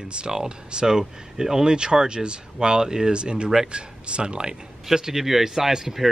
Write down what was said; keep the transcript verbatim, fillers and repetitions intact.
Installed. So it only charges while it is in direct sunlight. Just to give you a size comparison.